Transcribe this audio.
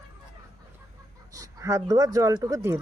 হাত ধোয়ার জলটুকু দিয়ে।